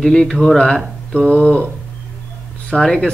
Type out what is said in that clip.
Delete हो रहा है। तो सारे के।